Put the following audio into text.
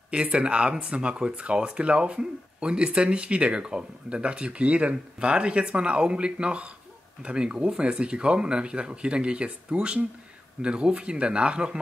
Er ist dann abends nochmal kurz rausgelaufen und ist dann nicht wiedergekommen. Und dann dachte ich, okay, dann warte ich jetzt mal einen Augenblick noch und habe ihn gerufen, er ist nicht gekommen. Und dann habe ich gedacht, okay, dann gehe ich jetzt duschen und dann rufe ich ihn danach nochmal.